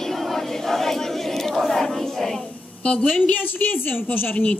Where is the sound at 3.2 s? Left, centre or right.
Left.